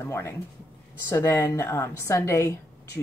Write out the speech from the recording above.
The morning. So then Sunday,